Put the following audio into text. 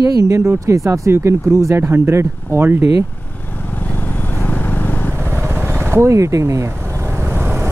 ये Indian roads के हिसाब से you can cruise at 100 all day, कोई हीटिंग नहीं है।